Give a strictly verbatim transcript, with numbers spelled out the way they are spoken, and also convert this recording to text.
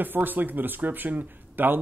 The first link in the description, download.